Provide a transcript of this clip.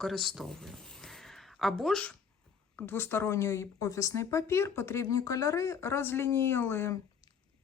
Використовую. Або ж двосторонній офісний папір, потрібні кольори, розлініяли.